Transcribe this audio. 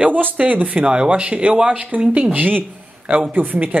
Eu gostei do final, eu acho que eu entendi o que o filme quer.